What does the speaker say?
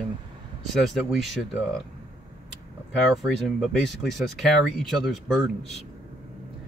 Says that we should, paraphrasing, but basically says carry each other's burdens.